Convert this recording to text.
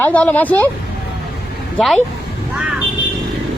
যাই তাহলে মাসি, যাই।